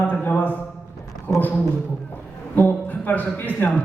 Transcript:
Для вас хорошу музику. Ну, перша пісня.